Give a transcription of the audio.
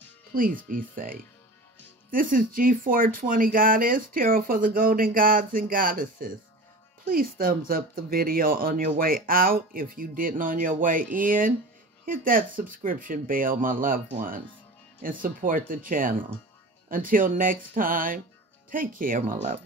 Please be safe. This is G420 Goddess, Tarot for the Golden Gods and Goddesses. Please thumbs up the video on your way out if you didn't on your way in. Hit that subscription bell, my loved ones, and support the channel. Until next time, take care, my loved ones.